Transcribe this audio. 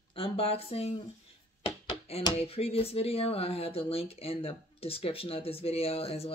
unboxing in a previous video. I have the link in the description of this video as well.